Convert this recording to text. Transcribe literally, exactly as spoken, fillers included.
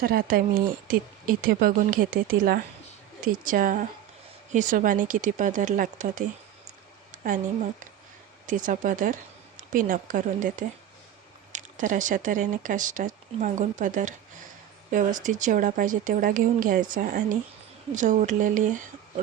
तर आता मी ती इथे बघून घेते तिला तिच्या हिशोबाने किती पदर लागतो ते आणि मग तिचा पदर पिनअप करून देते. तर अशा तऱ्हेने काष्टा मागून पदर व्यवस्थित जेवढा पाहिजे तेवढा घेऊन घ्यायचा आणि जो उरलेली.